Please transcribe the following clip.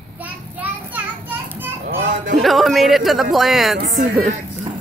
Oh, Noah made it to the plants.